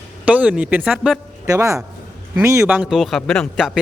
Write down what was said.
ตัวอื่นนี่เป็นสัดเบิด แต่ว่ามีอยู่บางตัวครับพี่น้องจะเป็น